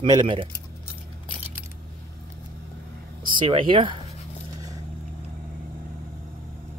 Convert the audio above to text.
millimeter. See right here?